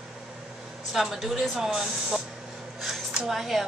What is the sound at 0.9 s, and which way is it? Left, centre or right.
Speech, centre.